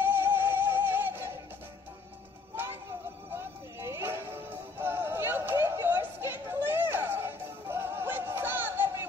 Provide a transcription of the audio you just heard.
You keep your skin clear with sun every.